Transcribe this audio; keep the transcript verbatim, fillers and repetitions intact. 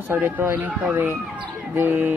Sobre todo en esto de, de